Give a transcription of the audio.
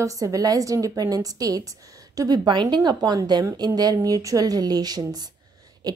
Of civilized independent states to be binding upon them in their mutual relations. It